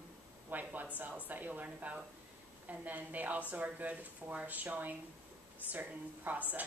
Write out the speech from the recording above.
White blood cells that you'll learn about. And then they also are good for showing certain process.